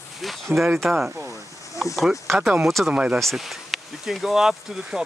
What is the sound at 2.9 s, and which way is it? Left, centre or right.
Speech, centre.